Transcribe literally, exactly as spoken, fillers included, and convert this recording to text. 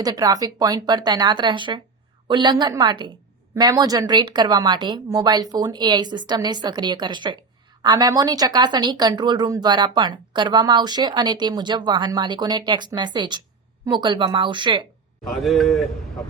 Traffic point પર તૈનાત રહેશે. ઉલ્લંઘન માટે મેમો જનરેટ કરવા માટે mobile phone AI સિસ્ટમને સક્રિય કરશે. આ મેમોની ચકાસણી કંટ્રોલ રૂમ દ્વારા પણ કરવામાં આવશે અને તે મુજબ વાહન માલિકોને ટેક્સ્ટ મેસેજ મોકલવામાં આવશે. આજે.